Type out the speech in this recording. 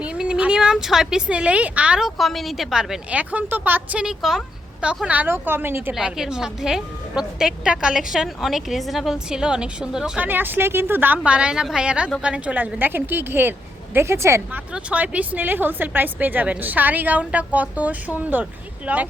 Minimum 6 piece নিলেই আরো কমে নিতে পারবেন। এখন তো পাচ্ছেনই কম, তখন আরো কমে নিতে পারবেন। এর মধ্যে প্রত্যেকটা কালেকশন অনেক রিজনেবল ছিল, অনেক সুন্দর। দোকানে আসলে কিন্তু দাম বাড়ায় না ভাইয়ারা, দোকানে চলে আসবেন। দেখেন কি ঘের, দেখেছেন? মাত্র 6 পিস নিলে হোলসেল প্রাইস পেয়ে যাবেন। শাড়ি গাউনটা কত সুন্দর, লং।